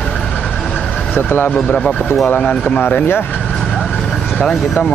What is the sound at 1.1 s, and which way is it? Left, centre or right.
Speech, left.